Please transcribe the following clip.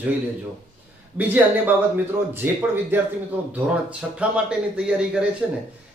જોઈ લેજો. બીજી અન્ય બાબત મિત્રો, જે પણ વિદ્યાર્થી મિત્રો ધોરણ છઠ્ઠા માટેની તૈયારી કરે છે ને.